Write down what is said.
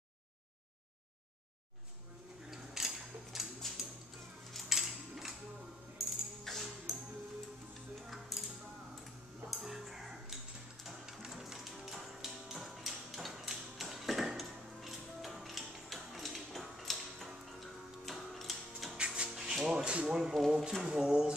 Oh, I see one hole, two holes.